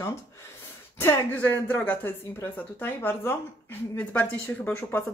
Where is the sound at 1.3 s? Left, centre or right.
Left.